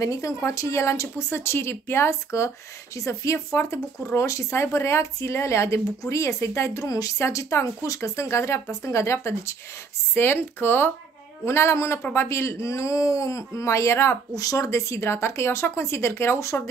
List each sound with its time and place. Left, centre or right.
0.0 s speech: left